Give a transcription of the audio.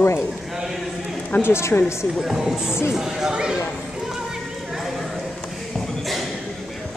Great. I'm just trying to see what you can see. Yeah.